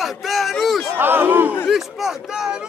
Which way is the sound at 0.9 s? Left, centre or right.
Right.